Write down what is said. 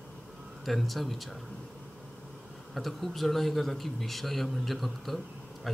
त्यांचा विचार. आता खूप जण हे करतात की विषय म्हणजे फक्त.